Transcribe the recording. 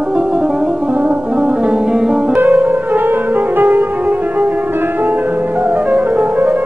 (no speech)